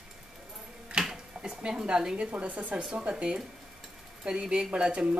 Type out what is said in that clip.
इसमें हम डालेंगे थोड़ा सा सरसों का तेल, करीब 1 बड़ा चम्मच।